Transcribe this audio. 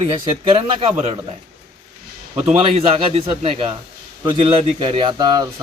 ह्या शेतकऱ्यांना का भरडताय? मग तुम्हाला ही जागा दिसत नाही का? तो जिल्हाधिकारी आता.